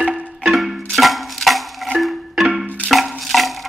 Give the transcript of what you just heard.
(no speech)